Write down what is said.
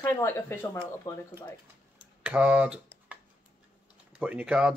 Kind of like official My Little Pony, because like card, putting your cards.